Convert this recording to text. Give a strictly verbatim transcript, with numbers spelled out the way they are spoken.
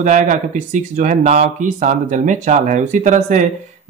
जाएगा, क्योंकि सिक्स जो है नाव की शांत जल में चाल है। उसी तरह से।